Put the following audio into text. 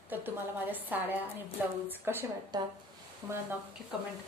तर तुम्हाला माझ्या साड्या आणि ब्लाऊज कसे वाटतात, तुम्हाला नक्की कमेंट.